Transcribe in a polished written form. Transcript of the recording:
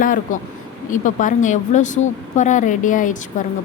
இருக்கும். இப்போ பாருங்கள், எவ்வளோ சூப்பராக ரெடி ஆயிடுச்சு பாருங்கள்.